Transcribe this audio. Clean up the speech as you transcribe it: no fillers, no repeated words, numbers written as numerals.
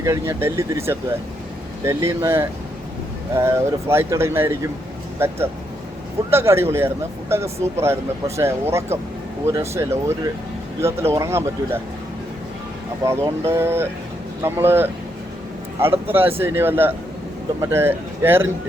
കഴിഞ്ഞ് ഡൽഹി തിരിച്ചെത്തുക. ഡൽഹിയിൽ നിന്ന് ഒരു ഫ്ലൈറ്റ് എടുക്കുന്നതായിരിക്കും ബെറ്റർ. ഫുഡൊക്കെ അടിപൊളിയായിരുന്നു, ഫുഡൊക്കെ സൂപ്പറായിരുന്നു. പക്ഷേ ഉറക്കം ഒരു രക്ഷയില്ല, ഒരു വിധത്തിൽ ഉറങ്ങാൻ പറ്റൂല. അപ്പോൾ അതുകൊണ്ട് നമ്മൾ അടുത്ത പ്രാവശ്യം ഇനി വല്ല മറ്റേ എയർ.